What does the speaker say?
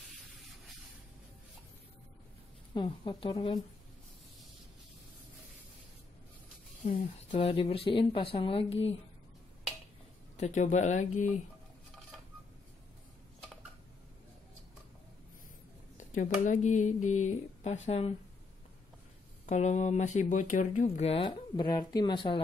Oh, kotor kan. Nah, setelah dibersihin pasang lagi. Kita coba lagi. Kita coba lagi dipasang. Kalau masih bocor juga berarti masalah.